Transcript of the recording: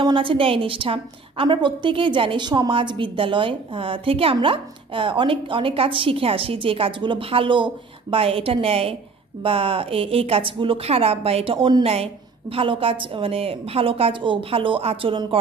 যেমন আছে ন্যায়নিষ্ঠা। আমরা প্রত্যেকেই জানি সমাজ, বিদ্যালয় থেকে আমরা অনেক অনেক কাজ শিখে আসি, যে কাজগুলো ভালো বা এটা ন্যায়, বা এই কাজগুলো খারাপ বা এটা অন্যায়। ভালো কাজ মানে ভালো কাজ ও ভালো আচরণ।